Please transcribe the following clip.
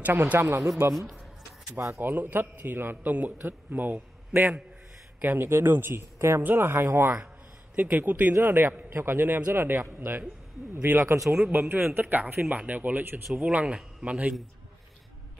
100% là nút bấm và có nội thất thì là tông nội thất màu đen kèm những cái đường chỉ kem rất là hài hòa. Thiết kế cutin rất là đẹp, theo cá nhân em rất là đẹp. Đấy, vì là cần số nút bấm cho nên tất cả các phiên bản đều có lệnh chuyển số vô lăng này, màn hình.